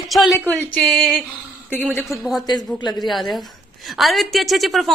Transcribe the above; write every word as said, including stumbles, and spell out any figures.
छोले कुलचे, क्योंकि मुझे खुद बहुत तेज भूख लग रही है। आरव, आरव इतनी अच्छी अच्छी परफॉर्म।